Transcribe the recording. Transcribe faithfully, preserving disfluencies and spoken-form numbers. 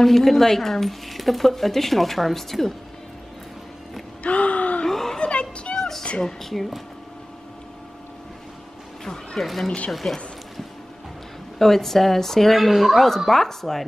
You could like, you could put additional charms too. Isn't that cute? So cute. Oh, here, let me show this. Oh, it's a Sailor Moon. Oh, it's a box lunch.